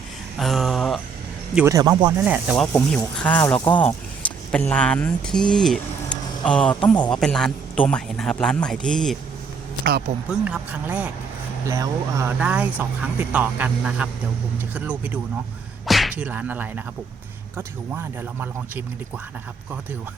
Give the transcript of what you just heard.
อยู่แถวบางบอนนั่นแหละ แต่ว่าผมหิวข้าวแล้วก็ เป็นร้านที่ ต้องบอกว่าเป็นร้านตัวใหม่นะครับ ร้านใหม่ที่ ผมเพิ่งรับครั้งแรก แล้วได้2ครั้งติดต่อกันนะครับ เดี๋ยวผมจะขึ้นรูปให้ดูเนาะ ชื่อร้านอะไรนะครับผมก็ถือว่าเดี๋ยวเรามาลองชิมกันดีกว่านะครับ ก็ถือว่า